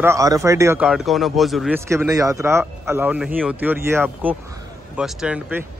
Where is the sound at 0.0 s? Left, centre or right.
Centre.